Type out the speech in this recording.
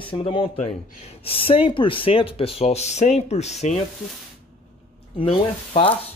Cima da montanha. 100%, pessoal, 100% não é fácil.